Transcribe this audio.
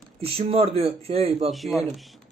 İşim var diyor. Şey bak yeğenim. İşi varmış.